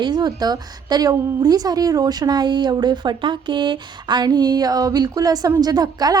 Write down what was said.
होतं. तर एवढी सारी रोषणाई, एवढे फटाके आणि बिलकुल असं म्हणजे धक्का.